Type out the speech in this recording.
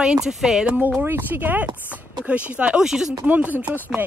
I interfere, the more worried she gets, because she's like, oh, she doesn't, mum doesn't trust me.